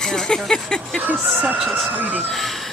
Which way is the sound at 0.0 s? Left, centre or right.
Centre.